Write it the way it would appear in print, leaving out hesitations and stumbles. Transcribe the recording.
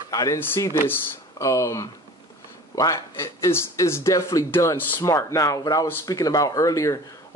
I didn't see this. It's definitely done smart. Now, what I was speaking about earlier